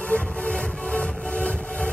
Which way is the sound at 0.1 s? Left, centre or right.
Centre.